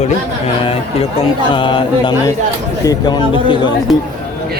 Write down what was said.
কীরকম দামে কে কেমন বিক্রি করে।